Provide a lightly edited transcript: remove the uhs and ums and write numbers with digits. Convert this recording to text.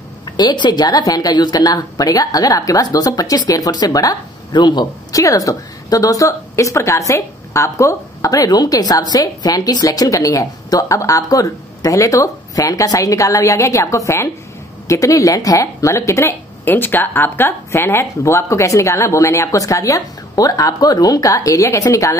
एक से ज्यादा फैन का यूज करना पड़ेगा अगर आपके पास 225 स्क्वायर फुट से बड़ा रूम हो। ठीक है दोस्तों, तो दोस्तों इस प्रकार से आपको अपने रूम के हिसाब से फैन की सिलेक्शन करनी है। तो अब आपको पहले तो फैन का साइज निकालना भी आ गया कि आपको फैन कितनी लेंथ है, मतलब कितने इंच का आपका फैन है, वो आपको कैसे निकालना है वो मैंने आपको सिखा दिया। और आपको रूम का एरिया कैसे निकालना।